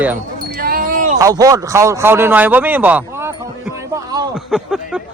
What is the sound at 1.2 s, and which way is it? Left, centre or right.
Speech, centre.